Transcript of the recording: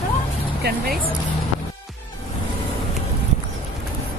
Can please?